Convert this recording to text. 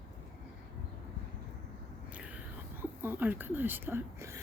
Arkadaşlar.